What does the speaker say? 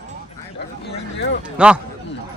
เนาะ